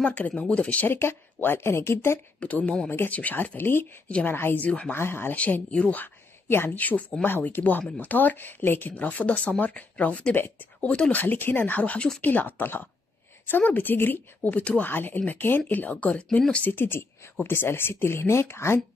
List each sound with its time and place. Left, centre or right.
0.0 s speech: left
0.8 s speech: left
2.4 s a woman's voice: left
4.6 s speech: centre
4.9 s a woman's voice: left
5.3 s a woman's voice: left
10.3 s a woman's voice: left
10.8 s speech: left
11.1 s a woman's voice: left
14.9 s a woman's voice: left
16.6 s speech: left